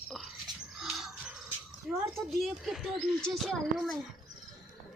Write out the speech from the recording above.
यार तो देख के तो नीचे से आई हूँ मैं।